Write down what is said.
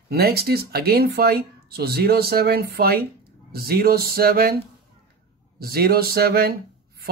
Next is again 5. So 0 7 5 0 7 0 7 5.